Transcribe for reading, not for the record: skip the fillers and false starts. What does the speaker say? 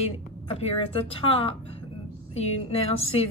Up here at the top, you now see